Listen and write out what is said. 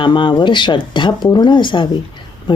नामावर श्रद्धा पूर्ण असावी.